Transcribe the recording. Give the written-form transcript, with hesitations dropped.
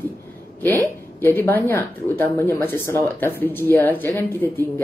Okey, jadi banyak, terutamanya macam selawat tafrijiyah, jangan kita tinggal.